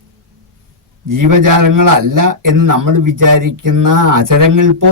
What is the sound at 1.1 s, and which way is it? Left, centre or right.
A man's voice, right.